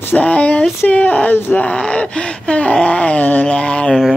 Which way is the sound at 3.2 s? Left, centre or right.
Left.